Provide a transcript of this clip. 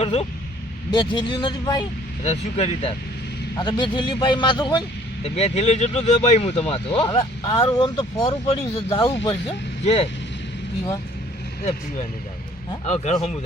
શું? બે થેલીઓ નથી પાઈ? એટલે શું કરી તાર? આ તો બે થેલી પાઈ માથું કોણ? તે બે થેલી જેટલું દબાઈ હું તમારે હો. હવે આરું આમ તો ફોરું પડ્યું છે, જાવું પડશે. જે પીવા. એ પીવા નહીં જાવ. હા? હવે ઘર હમું.